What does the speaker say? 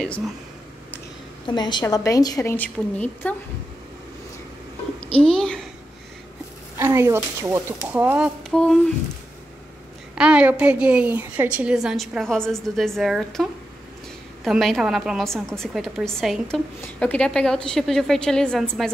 Mesmo. Também achei ela bem diferente e bonita. E aí, outro copo. Ah, eu peguei fertilizante para rosas do deserto. Também tava na promoção com 50%. Eu queria pegar outros tipos de fertilizantes, mas